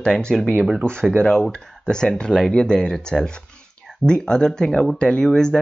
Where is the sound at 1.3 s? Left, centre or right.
Centre.